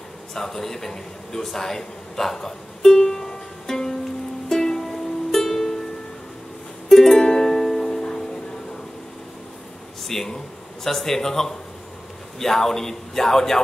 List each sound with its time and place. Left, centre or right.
0.3 s speech: centre
4.5 s music: centre
6.9 s music: centre
10.0 s a man's voice: centre